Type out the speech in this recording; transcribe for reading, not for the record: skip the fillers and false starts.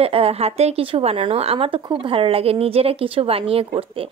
হাতের কিছু বানানো আমার তো খুব ভালো লাগে, নিজেরা কিছু বানিয়ে করতে।